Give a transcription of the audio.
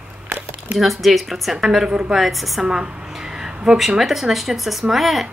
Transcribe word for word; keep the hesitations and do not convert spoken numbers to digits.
девяносто девять процентов. Камера вырубается сама. В общем, это все начнется с мая.